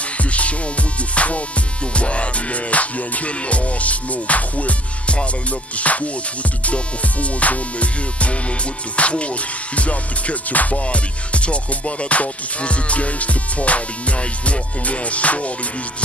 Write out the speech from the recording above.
Just show 'em where you from, nigga. Riding ass young killer, arsenal equipped. Hot enough to scorch with the double fours on the hip, rolling with the fours. He's out to catch a body. Talking about I thought this was a gangster party. Now he's walking around salty. Is the